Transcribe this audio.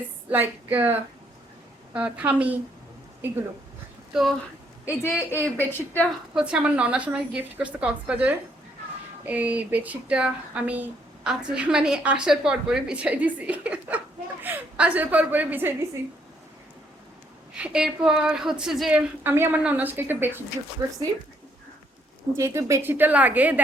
Like থামি, এগুলো। তো এই যে এই বেডশিটটা হচ্ছে আমার ননাস আমাকে গিফট করছে কক্সবাজারে। এই বেডশিটটা আমি আজ মানে আসার পর পরে বিছাই দিছি, আসার পর পরে বিছাই দিছি। এরপর হচ্ছে যে আমি আমার ননাসকে একটা বেডশিট গিফট করছি, যেহেতু বেডশিটটা লাগে।